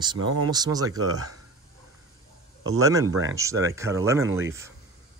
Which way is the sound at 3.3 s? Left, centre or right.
Centre.